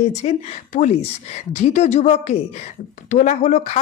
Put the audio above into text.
পেয়েছেন পুলিশ। ধৃত যুবককে তোলা হলো।